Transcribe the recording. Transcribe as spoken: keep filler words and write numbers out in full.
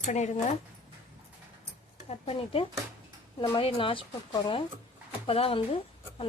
பண்ணிவிடுங்க. கட் பண்ணிவிட்டு இந்த மாதிரி நாச் போட்டுக்கோங்க. அப்போ தான் வந்து.